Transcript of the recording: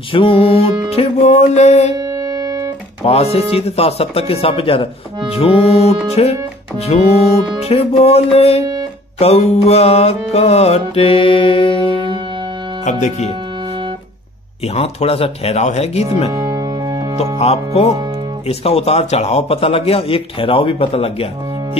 झूठ बोले, पा से सीधे तार सप्तक के सा पे जा रहा है। झूठ झूठ बोले कौआ काटे। अब देखिए यहां थोड़ा सा ठहराव है गीत में, तो आपको इसका उतार चढ़ाव पता लग गया, एक ठहराव भी पता लग गया।